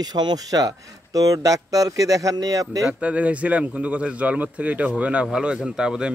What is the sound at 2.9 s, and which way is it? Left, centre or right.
A man's voice, centre.